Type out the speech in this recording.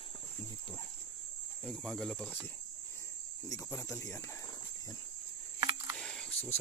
Dito. Ay, gumagalaw pa kasi. Hindi ko pa natalian. Ayan. Gusto ko.